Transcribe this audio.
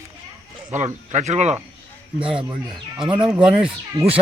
বলো, টাইটেল বলো। দাঁড়া বলি। আমার নাম গণেশ।